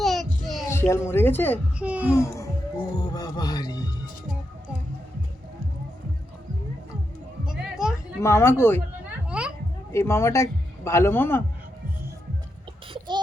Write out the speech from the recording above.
শিয়াল মরে গেছে? ও বাবা রে। মামা কই? এই মামাটা ভালো মামা?